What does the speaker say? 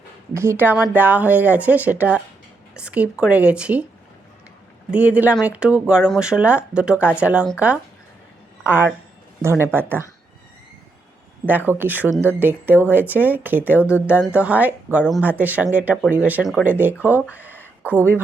ঘিটা আমার দেওয়া হয়ে গেছে, সেটা স্কিপ করে গেছি। দিয়ে দিলাম একটু গরম মশলা, দুটো কাঁচা লঙ্কা আর ধনেপাতা। দেখো কি সুন্দর দেখতেও হয়েছে, খেতেও দুর্দান্ত হয়। গরম ভাতের সঙ্গে এটা পরিবেশন করে দেখো, খুবই।